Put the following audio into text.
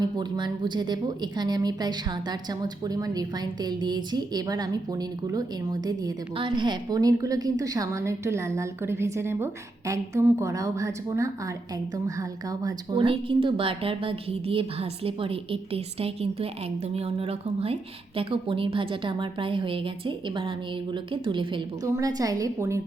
আমি পরিমাণ বুঝে দেব। এখানে আমি প্রায় 7-8 চামচ পরিমাণ রিফাইন তেল দিয়েছি। এবার আমি পনিরগুলো এর মধ্যে দিয়ে দেবো। আর হ্যাঁ, পনিরগুলো কিন্তু সামান্য একটু লাল লাল করে ভেজে নেব, একদম কড়াও ভাজবো না আর একদম হালকাও ভাজবো না। পনির কিন্তু বাটার বা ঘি দিয়ে ভাজলে পরে এর টেস্টটাই কিন্তু একদমই অন্যরকম হয়। দেখো পনির ভাজাটা আমার প্রায় হয়ে গেছে। এবার আমি এগুলোকে তুলে ফেলবো। তোমরা চাইলে পনির